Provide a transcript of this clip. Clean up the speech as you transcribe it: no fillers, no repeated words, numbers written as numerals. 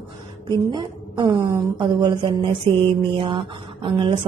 പിന്നെ അതുപോലെ തന്നെ സേമിയ അങ്ങനെയുള്ള.